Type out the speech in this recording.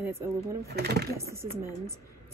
And it's aluminum free. Yes, this is men's.